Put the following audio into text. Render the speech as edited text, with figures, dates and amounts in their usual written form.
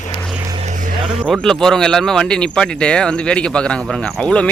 ரோட்டில் போகிறவங்க எல்லாருமே வண்டி நிப்பாட்டிட்டு வந்து வேடிக்கை பார்க்குறாங்க பாருங்க. அவ்வளோ.